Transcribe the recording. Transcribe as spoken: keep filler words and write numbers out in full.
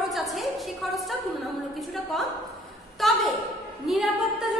আছে সেই খরচটা তুলনামূলক কিছুটা কম। তবে নিরাপত্তা।